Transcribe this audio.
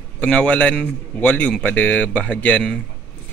Pengawalan volume pada bahagian.